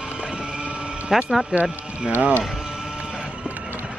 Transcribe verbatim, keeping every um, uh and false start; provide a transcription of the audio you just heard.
That's not good. No.